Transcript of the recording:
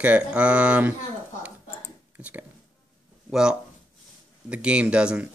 Okay, But I don't even have a pause button. it's okay. Well, the game doesn't.